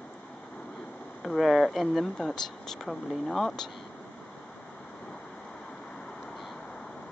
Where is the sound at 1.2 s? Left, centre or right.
Centre.